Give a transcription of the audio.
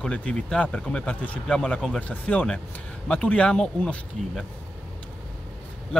Collettività, per come partecipiamo alla conversazione, maturiamo uno stile. La